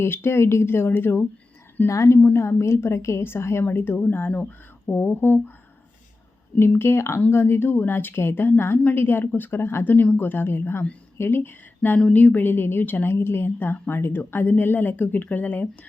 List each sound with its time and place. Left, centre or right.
0.0 s a woman's voice: left
1.9 s a woman's voice: left
2.1 s a woman's voice: left
6.6 s a woman's voice: left
8.8 s a woman's voice: left
9.0 s a woman's voice: left